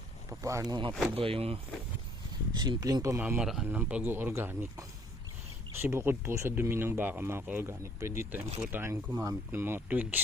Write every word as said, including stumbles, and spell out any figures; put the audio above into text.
Papaano nga po ba yung simpleng pamamaraan ng pag-organic? Kasi bukod po sa dumi ng baka, mga ka-organic, pwede tayo po tayong gumamit ng mga twigs.